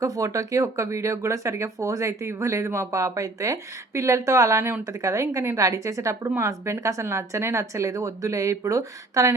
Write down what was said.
ఒక్క ఫోటోకి, ఒక్క వీడియోకి కూడా సరిగ్గా ఫోజ్ అయితే ఇవ్వలేదు మా పాప అయితే. పిల్లలతో అలానే ఉంటది కదా! ఇంకా నేను రెడీ చేసేటప్పుడు మా హస్బెండ్కి అసలు నచ్చనే నచ్చలేదు. వద్దులే ఇప్పుడు తనని.